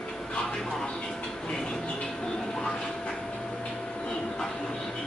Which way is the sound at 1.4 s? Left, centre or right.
Left.